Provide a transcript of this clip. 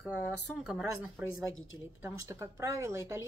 сумкам разных производителей, потому что, как правило, итальянцы